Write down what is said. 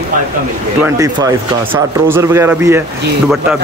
25 का। साथ ट्राउज़र वगैरह भी है, दुपट्टा।